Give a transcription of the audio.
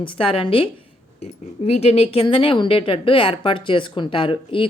పెంచుతారండి. వీటిని కిందనే ఉండేటట్టు ఏర్పాటు చేసుకుంటారు. ఈ.